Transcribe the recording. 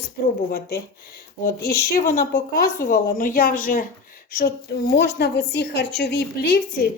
Спробувати. От, і ще вона показувала, ну я вже, що можна в оцій харчовій плівці.